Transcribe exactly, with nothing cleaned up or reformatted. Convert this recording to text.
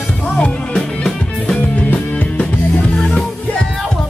Home. And I don't care what.